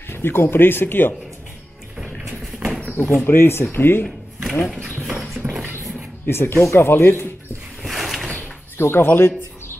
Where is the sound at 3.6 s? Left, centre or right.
Left.